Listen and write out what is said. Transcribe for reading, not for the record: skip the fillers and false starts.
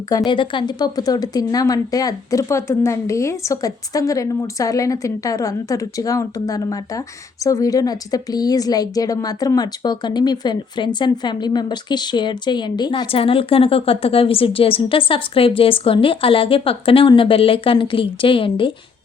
లేదా కందిపప్పుతోటి తిన్నామంటే అద్దరిపోతుందండి. సో ఖచ్చితంగా 2-3 సార్లు అయినా తింటారు, అంత రుచిగా ఉంటుందన్నమాట. సో వీడియో నచ్చితే ప్లీజ్ లైక్ చేయడం మాత్రం మర్చిపోకండి. మీ friends and family మెంబర్స్కి షేర్ చేయండి. నా ఛానల్ కనుక కొత్తగా విజిట్ చేస్తుంటే సబ్స్క్రైబ్ చేసుకోండి. అలాగే పక్కనే ఉన్న బెల్ ఐకాన్ని క్లిక్ చేయండి.